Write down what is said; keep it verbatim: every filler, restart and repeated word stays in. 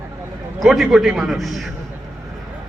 কোটি কোটি মানুষ।